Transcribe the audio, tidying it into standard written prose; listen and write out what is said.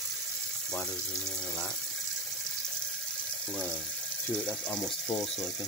Water's in there a lot. I'm gonna fill it, that's almost full, so I can.